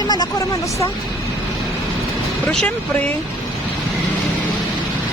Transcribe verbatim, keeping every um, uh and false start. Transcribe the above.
Man ako raman usa. Pero syempre,